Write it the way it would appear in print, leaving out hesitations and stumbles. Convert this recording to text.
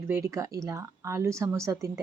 వేడిగా ఇలా ఆలు సమోసా తింటే.